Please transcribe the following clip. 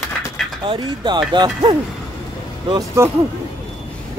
अरे दादा दोस्तों।